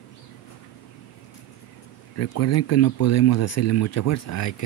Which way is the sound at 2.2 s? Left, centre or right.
Left.